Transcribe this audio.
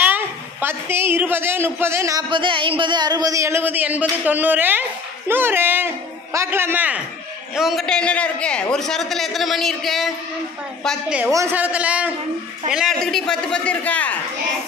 10, 20, 30, 40, 50, 60, 70, 80, 90, 100. பார்க்கலாமா? உங்ககிட்ட என்னடா இருக்கு? ஒரு சரத்தில் எத்தனை மணி இருக்கு? 10. உன் சரத்தில் எல்லா இடத்துக்கிட்டையும் 10 10 இருக்கா?